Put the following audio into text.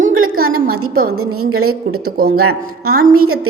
உங்களுக்கான மதிப்பை வந்து நீங்களே கொடுத்துக்கோங்க. ஆன்மீகத்தை.